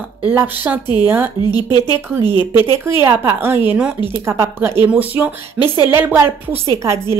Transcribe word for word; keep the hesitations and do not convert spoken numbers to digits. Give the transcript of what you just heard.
L ap chante an, li pete kriye. Pete kriye a pa anyen non, li te kapab pran emosyon, men se lè l pral pouse Kadilak.